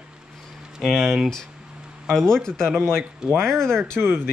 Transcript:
And I looked at that, I'm like, why are there two of